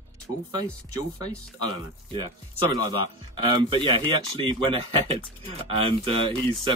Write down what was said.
Toolface? Dual-faced? I don't know. Yeah, something like that. But yeah, he actually went ahead and he's